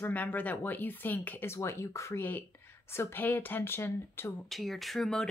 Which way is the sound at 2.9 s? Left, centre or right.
Left.